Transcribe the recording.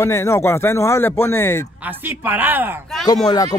No, cuando está enojado le pone así parada. Como